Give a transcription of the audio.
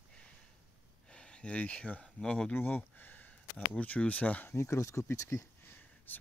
Je ich mnoho druhov a určujú sa mikroskopicky.